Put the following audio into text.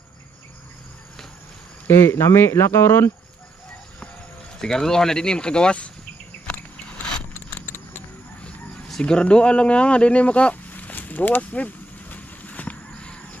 Eh, nami lakaw ron. Siguraduhan na din ni makagawas. Sigurado lang nga din ni maka gawas mib.